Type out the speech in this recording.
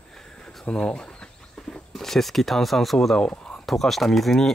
そのセスキ炭酸ソーダを溶かした水に。